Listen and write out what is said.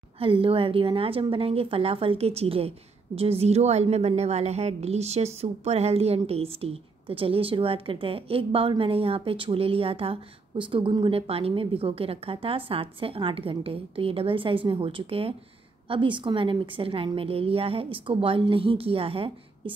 Hello everyone, आज हम बनाएंगे फलाफल के चीले जो ज़ीरो ऑयल में बनने वाला है, delicious, super healthy and tasty. तो चलिए शुरुआत करते हैं। एक बाउल मैंने यहाँ पे छोले लिया था, उसको गुनगुने पानी में भिगो के रखा था 7 से 8 घंटे। तो ये डबल साइज़ में हो चुके हैं। अब इसको मैंने मिक्सर ग्राइंड में ले लिया है, इसको बॉईल नहीं किया है।